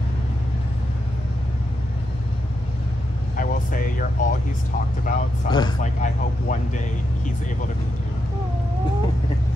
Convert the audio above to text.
I will say you're all he's talked about, so I was like, I hope one day he's able to meet you.